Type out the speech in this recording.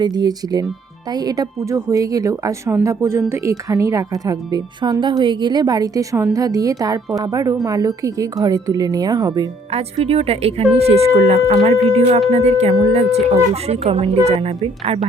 দিয়েছিলেন, তাই এটা পুজো হয়ে গেলেও আজ সন্ধ্যা পর্যন্ত এখানেই রাখা থাকবে। সন্ধ্যা হয়ে গেলে বাড়িতে সন্ধ্যা দিয়ে তারপর আবারও মা লক্ষ্মীকে ঘরে তুলে নেওয়া হবে। আজ ভিডিওটা এখানেই শেষ করলাম। আমার ভিডিও আপনাদের কেমন লাগছে অবশ্যই কমেন্টে জানাবেন। আর